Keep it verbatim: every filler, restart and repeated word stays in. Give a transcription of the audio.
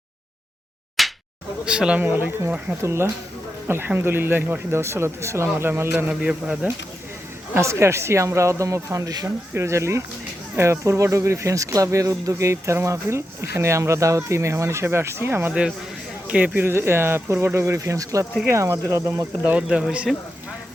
আসসালামু আলাইকুম রহমতুল্লাহ। আলহামদুলিল্লাহ ওয়াহিদা ওসালাতাম আল্লাহ আল্লাহ নবী বাদা। আজকে আসছি আমরা অদম্য ফাউন্ডেশন পিরোজ আলী আহ, পূর্ব ডগরি ফ্রেন্ডস ক্লাবের উদ্যোগে ইফতার মাহফিল। এখানে আমরা দাওয়াতি মেহমান হিসেবে আসছি। আমাদেরকে পিরোজ আহ, পূর্ব ডগরি ফ্রেন্ডস ক্লাব থেকে আমাদের অদম্যকে দাওয়াত দেওয়া হয়েছে।